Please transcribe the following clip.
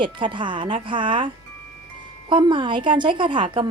7 คาถานะคะ ความหมายการใช้คาถากำ